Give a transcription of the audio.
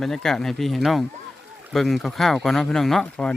รยากาศให้พี่ให้น้อง เบิ่งคร่าวๆก่อนเนาะพี่น้องเนาะเพราะว่า